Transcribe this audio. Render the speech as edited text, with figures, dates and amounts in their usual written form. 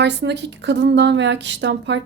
Karşısındaki kadından veya kişiden,